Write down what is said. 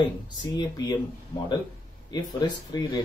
CAPM model if risk free rate.